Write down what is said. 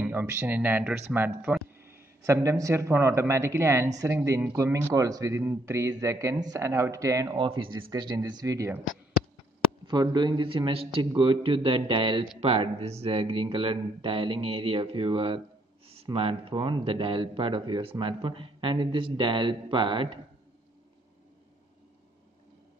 Option in Android smartphone. Sometimes your phone automatically answering the incoming calls within 3 seconds, and how to turn off is discussed in this video. For doing this, you must go to the dial pad, this green color dialing area of your smartphone, the dial pad of your smartphone, and in this dial pad,